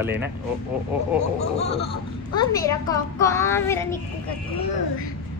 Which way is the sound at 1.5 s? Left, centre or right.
Centre.